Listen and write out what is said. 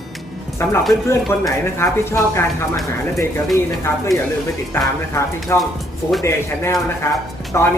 สำหรับเพื่อนๆ คนไหนนะครับที่ชอบการทำอาหารและเบเกอรี่นะครับก็อย่าลืมไปติดตามนะครับที่ช่อง Food Day Channel นะครับตอน